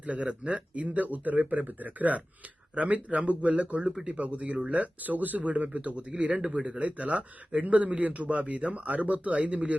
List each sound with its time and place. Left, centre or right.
0.0 s a man's voice: right
3.8 s speech: right
4.2 s a man's voice: right